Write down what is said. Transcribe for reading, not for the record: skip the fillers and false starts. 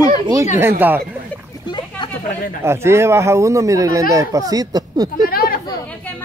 Uy, Glenda. Así se baja uno, mire, Glenda, despacito. Camarógrafo.